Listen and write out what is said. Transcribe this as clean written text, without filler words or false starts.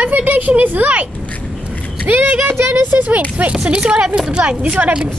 My prediction is right. Liliga Genesis wins. Wait, so this is what happens to slime. This is what happens.